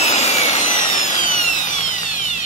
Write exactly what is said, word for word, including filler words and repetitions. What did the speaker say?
(no speech)